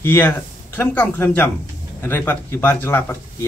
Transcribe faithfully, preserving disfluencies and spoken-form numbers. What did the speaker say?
Kia klem kam klem jam rai pat ki bar jela pat ki.